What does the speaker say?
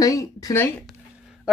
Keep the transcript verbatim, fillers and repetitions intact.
Tonight, tonight.